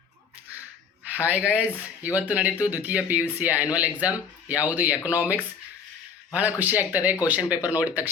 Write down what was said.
Hi guys, ಇವತ್ತು ನಡೀತು ದ್ವಿತೀಯ PUC annual exam. ಯಾವುದು? ಎಕನಾಮಿಕ್ಸ್. ಬಹಳ ಖುಷಿ ಆಗ್ತದೆ ಕ್ವಶನ್ ಪೇಪರ್ ನೋಡಿದ ತಕ್ಷಣ.